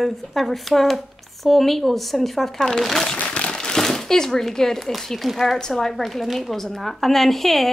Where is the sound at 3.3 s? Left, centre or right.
Left.